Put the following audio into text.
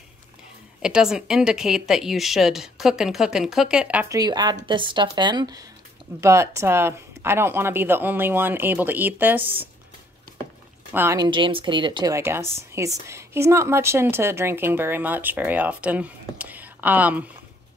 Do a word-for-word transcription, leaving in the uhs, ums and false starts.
It doesn't indicate that you should cook and cook and cook it after you add this stuff in, but uh, I don't wanna be the only one able to eat this. Well, I mean, James could eat it too, I guess. He's, he's not much into drinking very much, very often. Um,